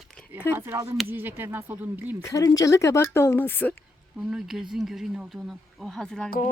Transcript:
Hazır aldığımız yiyeceklerin nasıl olduğunu biliyor musun? Karıncalı kabak dolması. Bunu gözün görün olduğunu, o hazırlar.